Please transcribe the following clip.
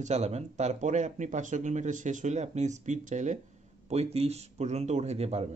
চালাবেন। তারপরে আপনি 500 কিলোমিটার শেষ হলে আপনি স্পিড চাইলে 35 পর্যন্ত উঠাইতে পারবেন।